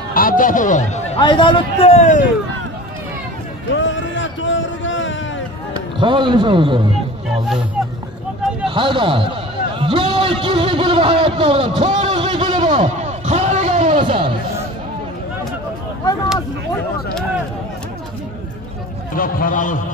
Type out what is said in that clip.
Abdapova. Haydalibdi. To'g'riga, to'g'riga. Qoldi joyiga. Qoldi. Hayda. Yana 200 ming puli bor hayot nomidan. 400 ming puli bor. Qaraliga borasan. Parali.